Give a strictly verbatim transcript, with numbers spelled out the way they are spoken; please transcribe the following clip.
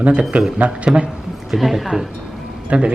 ตั้งแต่เกิดนะใช่ไหมเป็นตั้งแต่เกิด ตั้งแต่